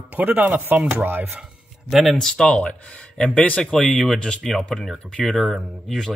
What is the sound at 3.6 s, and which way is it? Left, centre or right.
Speech, centre.